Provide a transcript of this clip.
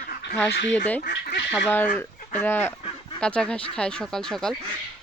ঘাস দিয়ে দেয় খাবার, এরা কাঁচা ঘাস খায় সকাল সকাল।